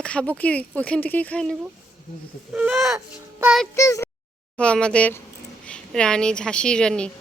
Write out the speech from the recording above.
খাবো কি ওইখান থেকেই খাই নেবো। আমাদের রানী, ঝাঁসির রানী।